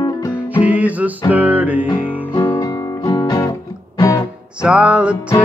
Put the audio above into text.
She's a sturdy, solitary.